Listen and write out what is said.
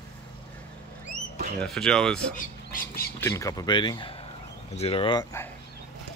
Yeah, Feijoas didn't cop a beating. I did alright.